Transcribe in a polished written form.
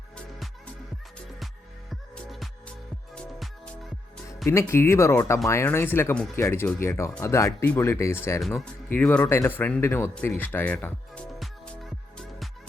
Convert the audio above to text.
പിന്നെ കിഴി പൊറോട്ട മയോണൈസിലൊക്കെ മുക്കി അടിച്ചു നോക്കി കേട്ടോ. അത് അടിപൊളി ടേസ്റ്റ് ആയിരുന്നു. കിഴി പൊറോട്ട എന്റെ ഫ്രണ്ടിനും ഒത്തിരി ഇഷ്ടമായി കേട്ടോ.